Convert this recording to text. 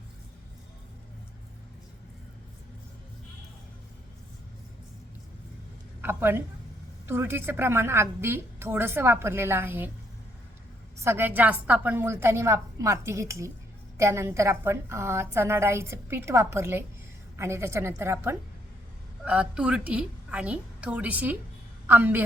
आपण तुरटीचं प्रमाण अगदी थोडंसं वापरलेलं आहे. सगळ्यात जास्त आपण मुलतानी माती घेतली, त्यानंतर आपण चणा डाळीचं पीठ वापरले आणि त्याच्यानंतर आपण तुरटी आणि थोडीशी आंबे.